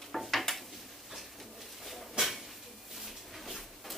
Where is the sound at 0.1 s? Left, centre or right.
Centre.